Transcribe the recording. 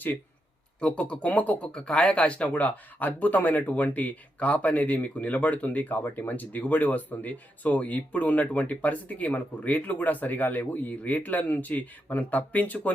ఒక్కొక్క కొమ్మకు ఒక్కొక్క కాయ కాసినా కూడా అద్భుతమైనటువంటి కాపు అనేది మీకు నిలబడుతుంది. కాబట్టి మంచి దిగుబడి వస్తుంది. సో ఇప్పుడు ఉన్నటువంటి పరిస్థితికి మనకు రేట్లు కూడా సరిగా లేవు. ఈ రేట్ల నుంచి మనం తప్పించుకొని.